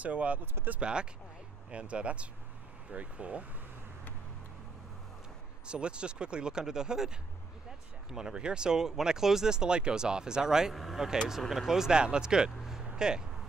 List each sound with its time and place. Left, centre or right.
0.0 s speech: right
5.7 s speech: centre
8.1 s speech: centre